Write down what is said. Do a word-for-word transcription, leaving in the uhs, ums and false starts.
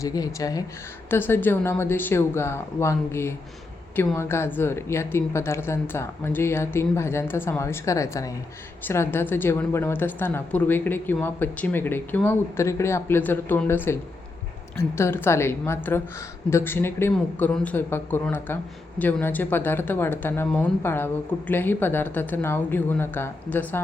घ्यायची आहे. तसंच जेवणामध्ये शेवगा, वांगे किंवा गाजर या तीन पदार्थांचा म्हणजे या तीन भाज्यांचा समावेश करायचा नाही. श्राद्धाचं जेवण बनवत असताना पूर्वेकडे किंवा पश्चिमेकडे किंवा उत्तरेकडे आपलं जर तोंड असेल तर चालेल, मात्र दक्षिणेकडे मुख करून स्वयंपाक करू नका. जेवणाचे पदार्थ वाढताना मौन पाळावं. कुठल्याही पदार्थाचं नाव घेऊ नका. जसा.